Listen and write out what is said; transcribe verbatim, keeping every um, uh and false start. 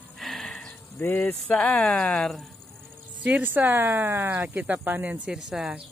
Besar. Sirsak, kita panen sirsak.